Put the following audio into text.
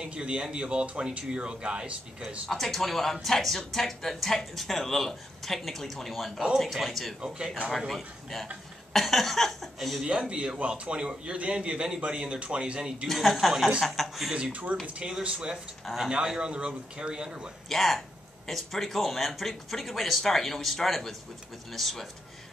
Think you're the envy of all 22-year-old guys because... I'll take 21. I'm technically 21, but I'll take 22. Okay, in a heartbeat. Yeah. And you're the envy of, well, 20. You're the envy of anybody in their 20s, any dude in their 20s, because you toured with Taylor Swift, and now you're on the road with Carrie Underwood. Yeah, it's pretty cool, man. Pretty good way to start. You know, we started with Miss Swift.